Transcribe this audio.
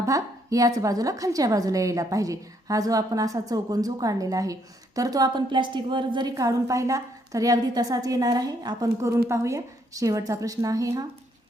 भाग याच बाजूला खालच्या बाजूला यायला पाहिजे. हा जो आपण असा चौकोन जो काढलेला आहे, तर तो आपण प्लॅस्टिकवर जरी काढून पाहिला तरी अगदी तसाच येणार आहे. आपण करून पाहूया. शेवटचा प्रश्न आहे हा.